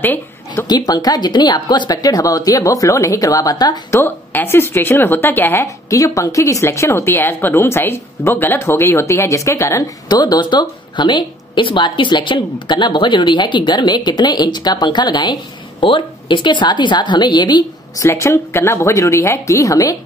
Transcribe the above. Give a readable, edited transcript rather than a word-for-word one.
तो कि पंखा जितनी आपको एक्सपेक्टेड हवा होती है वो फ्लो नहीं करवा पाता। तो ऐसी सिचुएशन में होता क्या है कि जो पंखे की सिलेक्शन होती है as per room size वो गलत हो गई होती है, जिसके कारण तो दोस्तों हमें इस बात की सिलेक्शन करना बहुत जरूरी है कि घर में कितने इंच का पंखा लगाएं, और इसके साथ ही साथ हमें ये भी सिलेक्शन करना बहुत जरूरी है कि हमें।